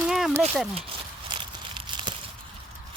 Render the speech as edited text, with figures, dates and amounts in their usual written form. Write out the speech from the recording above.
งามเลยจ้ะนี่